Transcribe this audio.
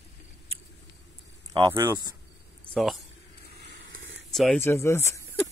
Afiyet olsun. Sağ ol. Çay içen sensin.